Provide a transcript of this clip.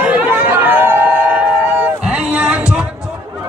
Ẹyẹ tó.